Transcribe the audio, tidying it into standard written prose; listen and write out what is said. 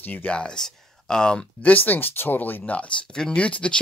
You guys. This thing's totally nuts. If you're new to the